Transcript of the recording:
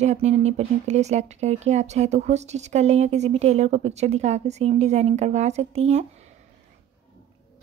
अपनी नन्ही पन्नी के लिए सिलेक्ट करके आप चाहे तो खुद स्टिच कर लें या किसी भी टेलर को पिक्चर दिखा के सेम डिज़ाइनिंग करवा सकती हैं।